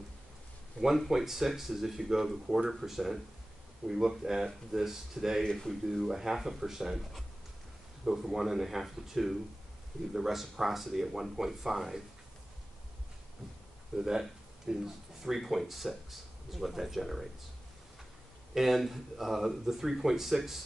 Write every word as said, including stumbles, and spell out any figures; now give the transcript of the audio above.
one point six is if you go the quarter percent. We looked at this today, if we do a half a percent, go from one and a half to two, leave the reciprocity at one point five. So that is three point six is what that generates. And uh, the three point six.